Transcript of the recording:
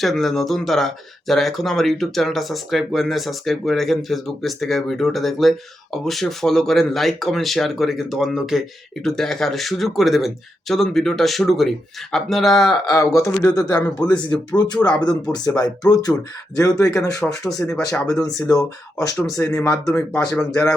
চ্যানেলে নতুন তারা, যারা এখনো আমার ইউটিউব চ্যানেলটা সাবস্ক্রাইব করেন নাই, সাবস্ক্রাইব করে রাখেন। ফেসবুক পেজ থেকে ভিডিওটা দেখলে অবশ্যই ফলো করেন, like comment share করে কিন্তু অন্যকে একটু দেখার সুযোগ করে দেবেন। চলুন ভিডিওটা শুরু করি। আপনারা গত ভিডিওতে আমি বলেছি যে প্রচুর আবেদন পড়ছে ভাই, প্রচুর। যেহেতু এখানে ষষ্ঠ শ্রেণী পাশে আবেদন ছিল, অষ্টম শ্রেণী, মাধ্যমিক পাশ এবং যারা